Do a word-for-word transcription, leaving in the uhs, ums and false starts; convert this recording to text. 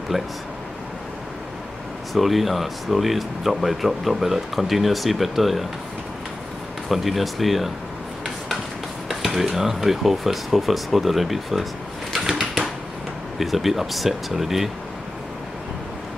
Blacks. Slowly, uh, slowly, drop by drop, drop by drop, continuously better, yeah. Continuously, yeah. Wait, uh, wait, hold first, hold first, hold the rabbit first. He's a bit upset already.